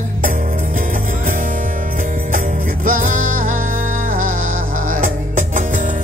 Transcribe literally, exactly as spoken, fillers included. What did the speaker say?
Goodbye.